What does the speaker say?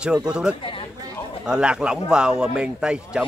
Xưa của Thủ Đức, lạc lõng vào miền Tây chợ.